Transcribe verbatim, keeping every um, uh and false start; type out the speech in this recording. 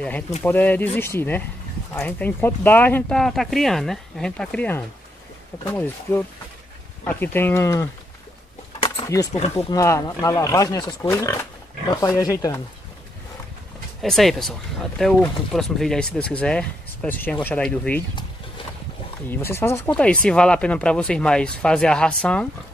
A gente não pode desistir, né? A gente, enquanto dá, a gente tá, tá criando, né? A gente tá criando. É como isso. Eu, aqui tem um... Cria pouco um pouco na, na, na lavagem, nessas coisas. Dá pra ir ajeitando. É isso aí, pessoal. Até o, o próximo vídeo aí, se Deus quiser. Espero que vocês tenham gostado aí do vídeo. E vocês façam as contas aí, se vale a pena pra vocês mais fazer a ração.